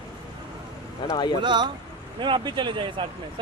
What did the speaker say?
Madam आइए। बोला। Ma'am आप भी चले जाइए साथ में।